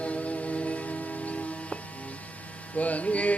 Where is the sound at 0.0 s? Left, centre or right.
Left.